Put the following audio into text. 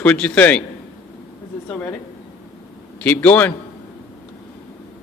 What'd you think? Is it still ready? Keep going.